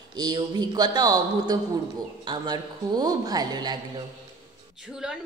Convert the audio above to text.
এই অভিজ্ঞতা অভূতপূর্ব, আমার খুব ভালো লাগলো। ঝুলন।